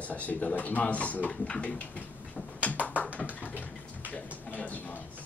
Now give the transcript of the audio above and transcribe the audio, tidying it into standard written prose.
させていただきます。はい。じゃあ、お願いします。